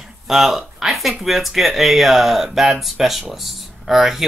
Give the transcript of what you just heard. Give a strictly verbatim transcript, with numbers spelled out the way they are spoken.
Uh, I think let's get a uh, bad specialist. Or a healer.